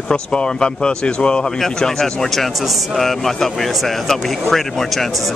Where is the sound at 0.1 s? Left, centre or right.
Centre.